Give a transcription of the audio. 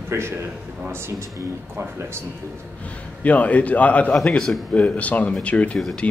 Pressure, the guys seem to be quite relaxed in the field. Yeah, I think it's a sign of the maturity of the team.